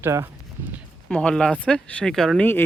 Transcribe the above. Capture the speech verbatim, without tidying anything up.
একটা মহল্লা আছে, সেই কারণেই।